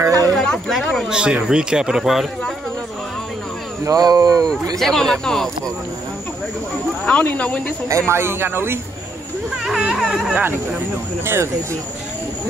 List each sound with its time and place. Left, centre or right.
0.0 s a sound: right
0.3 s a sound: centre
1.0 s speech: centre
3.8 s speech: right
4.7 s speech: centre
7.1 s speech: centre
8.1 s speech: right
9.8 s speech: centre
11.2 s speech: right